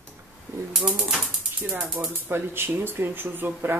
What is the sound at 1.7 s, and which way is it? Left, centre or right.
Speech, centre.